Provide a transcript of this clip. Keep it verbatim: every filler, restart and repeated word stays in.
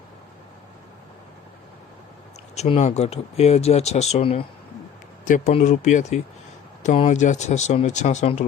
જુનાગઢ બે હજાર છસો ને ત્રેપન રૂપિયાથી ત્રણ હજાર છસો ને છાસઠ.